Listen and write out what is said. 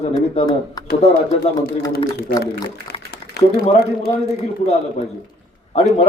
निमित्तानं स्वतः राज्याचा मंत्री म्हणून मी स्वीकारलेली आहे. शेवटी मराठी मुलांनी देखील पुढे आलं पाहिजे आणि.